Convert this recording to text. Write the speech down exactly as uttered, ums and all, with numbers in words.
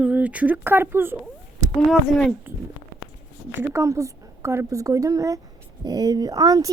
Çürük karpuz. Bunun adını ben çürük karpuz, karpuz koydum ve e, anti.